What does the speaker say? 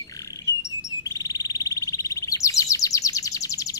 (no speech)